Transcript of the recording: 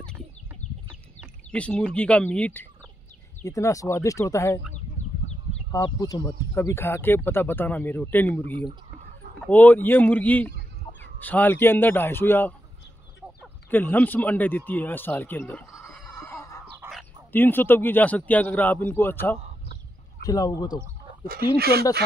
इस मुर्गी का मीट इतना स्वादिष्ट होता है, आप पूछो मत, कभी खा के पता बताना मेरे को टेनी मुर्गी का। और ये मुर्गी साल के अंदर 250 या के लमसम अंडे देती है। साल के अंदर 300 तक भी जा सकती है अगर आप इनको अच्छा खिलाओगे तो। 300 अंडा।